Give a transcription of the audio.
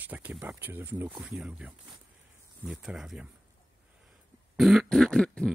Takie babcie ze wnuków nie lubią. Nie trawią.